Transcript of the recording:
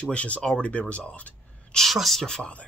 Situation has already been resolved. Trust your Father.